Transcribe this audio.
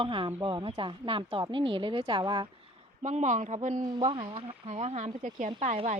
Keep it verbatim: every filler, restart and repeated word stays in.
ห้ามบ่เนาะจ้ะน้ำตอบในนี่เลยเด้อจ้ะว่า บางหมองถ้าเพิ่นบ่ให้อาให้อาหารเพิ่นจะเขียนป้ายไว้